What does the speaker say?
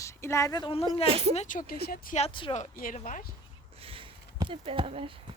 İleride de ondan ilerisinde çok yaşa tiyatro yeri var. Hep beraber.